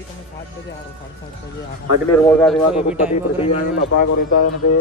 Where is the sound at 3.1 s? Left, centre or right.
Centre.